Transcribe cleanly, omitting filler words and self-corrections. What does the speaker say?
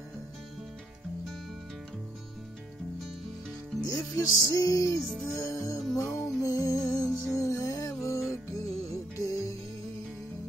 If you seize the moments and have a good day.